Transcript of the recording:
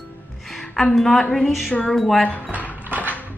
I'm not really sure what